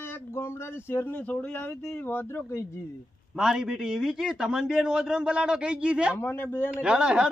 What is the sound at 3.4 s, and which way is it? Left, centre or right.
A man's voice, centre.